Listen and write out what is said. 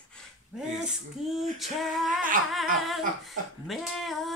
¿Me escuchan? ¿Me